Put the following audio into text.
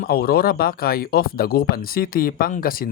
Aurora Bakay of Dagupan City, Pangasinan.